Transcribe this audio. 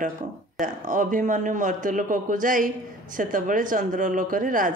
ଅଭିମନ୍ୟୁ ମର୍ତ୍ତ୍ୟଲୋକକୁ ଯାଇ ସେତେବେଳେ ଚନ୍ଦ୍ରଲୋକରେ ରାଜ।